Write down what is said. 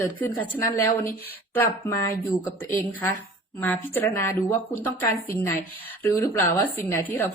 กิดขึ้นค่ะ ฉะนั้นแล้ววันนี้กลับมาอยู่กับตัวเองค่ะ มาพิจารณาดูว่าคุณต้องการสิ่งไหน รู้หรือเปล่าว่าสิ่งไหนที่เรา